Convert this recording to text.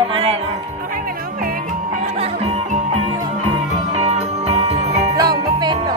อะไร เขาให้ไปร้องเพลง ร้องบ่เป็นดอก